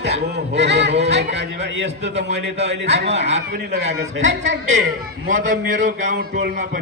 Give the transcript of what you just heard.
ओहो हो काजीबा, यस्तो त मैले त अहिलेसम्म हात पनि लगाएको छैन। म त मेरो गाउँ टोलमा पनि।